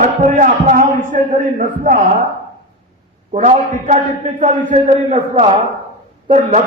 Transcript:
तात्पर्य, आपला हा विषय जरी नसला, कोणावर टीका टिप्पणीचा विषय जरी नसला, तर.